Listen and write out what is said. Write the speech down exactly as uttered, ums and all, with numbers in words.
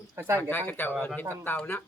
ข้าสั้นกับ ใช่ก็เจ้าเอิ้นเห็ดตับเต่านะ